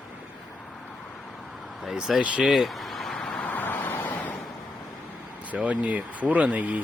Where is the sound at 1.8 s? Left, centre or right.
Centre.